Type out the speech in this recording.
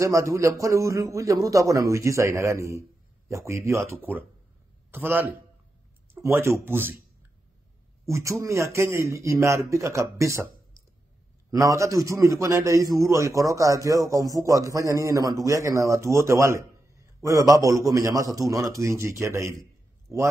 Ati William, kwani William Ruto ako na miujiza aina gani hii ya kuibia watu kura? Tafadhali mwache upuzi. Uchumi ya Kenya imeharibika kabisa. Na wakati uchumi ilikuwa inaenda hivi, Uhuru akikoroka, akiweka kwa mfuko, akifanya nini na mandugu yake na watu wote wale, wewe baba ulikuwa umenyamaza tu, unaona tu nchi ikienda hivi.